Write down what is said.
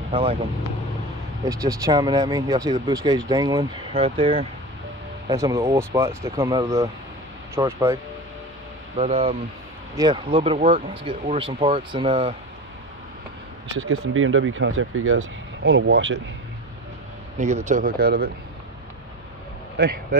I like them. It's just chiming at me. Y'all see the boost gauge dangling right there? That's some of the oil spots that come out of the charge pipe. But yeah, a little bit of work. Let's order some parts and let's just get some BMW content for you guys. I want to wash it and get the tow hook out of it. Hey, that.